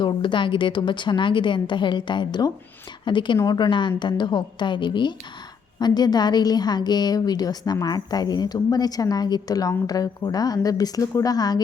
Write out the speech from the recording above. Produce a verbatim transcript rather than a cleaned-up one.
ದೊಡ್ಡದಾಗಿದೆ, ತುಂಬ ಚೆನ್ನಾಗಿದೆ ಅಂತ ಹೇಳ್ತಾ ಇದ್ದರು. ಅದಕ್ಕೆ ನೋಡೋಣ ಅಂತಂದು ಹೋಗ್ತಾ ಇದ್ದೀವಿ. ಮಧ್ಯ ದಾರೀಲಿ ಹಾಗೆ ವೀಡಿಯೋಸ್ನ ಮಾಡ್ತಾಯಿದ್ದೀನಿ. ತುಂಬಾ ಚೆನ್ನಾಗಿತ್ತು ಲಾಂಗ್ ಡ್ರೈವ್ ಕೂಡ. ಅಂದರೆ ಬಿಸಿಲು ಕೂಡ ಹಾಗೆ.